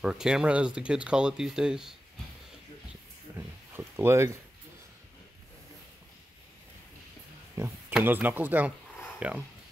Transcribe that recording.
Or camera, as the kids call it these days. Hook the leg. Yeah. Turn those knuckles down. Yeah.